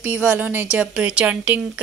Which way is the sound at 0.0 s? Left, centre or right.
Centre.